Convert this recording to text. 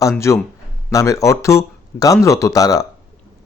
আঞ্জুম। নামের অর্থ গানরত তারা।